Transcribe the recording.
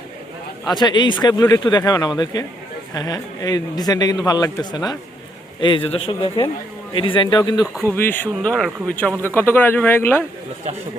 আচ্ছা, এই স্কাই ব্লুটা একটু দেখাবেন আমাদেরকে। হ্যাঁ, এই ডিজাইনটা কিন্তু ভালো লাগতেছে না? এই যে দর্শক দেখেন, এই ডিজাইনটাও কিন্তু খুবই সুন্দর আর খুবই চমৎকার। কত করে আসবে ভাই এগুলা? 400।